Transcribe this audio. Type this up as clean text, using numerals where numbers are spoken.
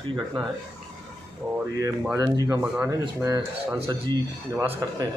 की घटना है और ये महाजन जी का मकान है जिसमें सांसद जी निवास करते हैं।